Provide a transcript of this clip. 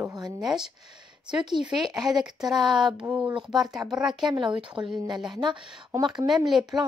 Ce qui fait هذاك التراب والغبار تاع برا كاملة ويدخل لنا لهنا. Remarque même les plantes.